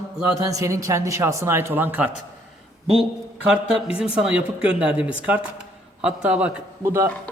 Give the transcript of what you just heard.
Zaten senin kendi şahsına ait olan kart. Bu kart da bizim sana yapıp gönderdiğimiz kart. Hatta bak bu da.